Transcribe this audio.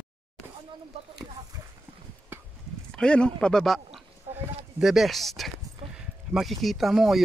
Ayan oh, pababa. The best. Makikita mo.